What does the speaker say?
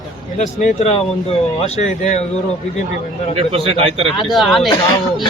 ಎಲ್ಲ ಸ್ನೇಹಿತರ ಒಂದು ಆಶೆ ಇದೆ, ಇವರು BBMP member. 100% ಆಯ್ತಾರೆ. ಅದು ಆಮೇಲೆ. ನಾವು.